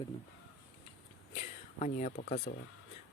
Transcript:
Видно. Ані я показувала.